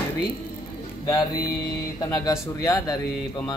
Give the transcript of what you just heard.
Dari tenaga surya, dari